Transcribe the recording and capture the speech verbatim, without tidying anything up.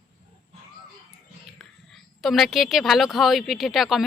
তোমরা কে কে ভালো খাও এই পিঠেটা কমেন্ট।